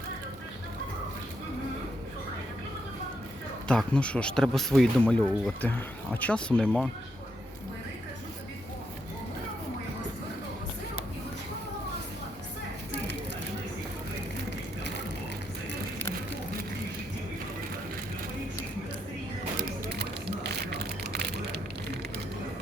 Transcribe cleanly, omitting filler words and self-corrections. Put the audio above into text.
Так, ну що ж, треба свої домальовувати, а часу нема.